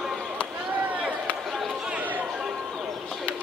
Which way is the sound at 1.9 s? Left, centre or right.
Right.